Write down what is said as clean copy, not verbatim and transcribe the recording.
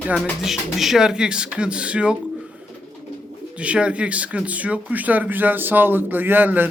Yani dişi erkek sıkıntısı yok. Dişi erkek sıkıntısı yok. Kuşlar güzel, sağlıklı yerler.